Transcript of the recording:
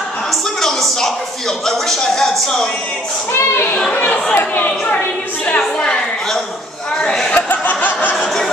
I'm slipping on the soccer field. I wish I had some. Hey, wait a second. You already used that word. I don't remember that. All right.